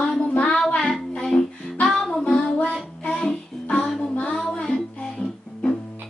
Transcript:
I'm on my way, I'm on my way, I'm on my way.